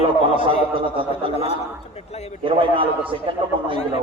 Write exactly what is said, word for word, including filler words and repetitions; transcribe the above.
కొనసాగుతున్న జత కన్నా ఇరవై నాలుగు సెకండ్లు ముందంజలో.